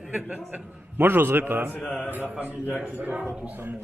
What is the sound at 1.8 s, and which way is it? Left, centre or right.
Speech, centre.